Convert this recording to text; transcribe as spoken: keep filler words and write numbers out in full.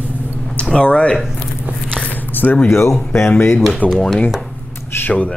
All right. So there we go. Band-Maid with the warning. Show them.